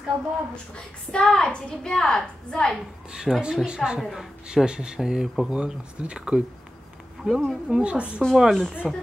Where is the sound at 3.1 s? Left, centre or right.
Centre.